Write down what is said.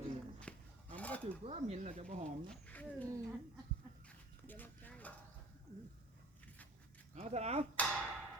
เอามันก็ถือว่าเหม็นเราจะบ่หอมเนาะ เดี๋ยวมาใกล้ เอาซะเอา